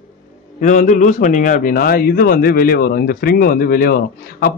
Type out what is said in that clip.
இதை வந்து லூஸ் பண்ணீங்க அப்படின்னா இது வந்து வெளியே வரும், இந்த ஃப்ரிங்கு வந்து வெளியே வரும்.